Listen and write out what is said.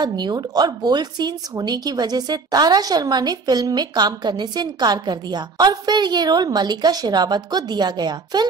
Nude और bold scenes होने की वजह से तारा शर्मा ने फिल्म में काम करने से इनकार कर दिया और फिर ये रोल मल्लिका शेरावत को दिया गया। फिल्म।